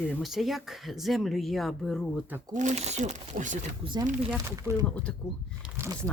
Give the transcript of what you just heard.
Дивимося, як землю я беру отаку ось отаку землю я купила, отаку, не знаю.